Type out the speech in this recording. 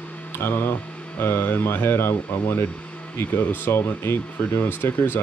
I don't know. In my head, I wanted EcoSolvent ink for doing stickers.